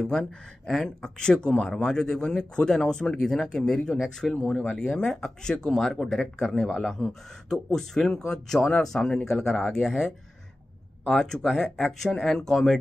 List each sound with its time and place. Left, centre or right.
0.1 s speech: centre
4.6 s speech: left